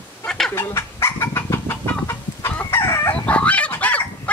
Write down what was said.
Échamela.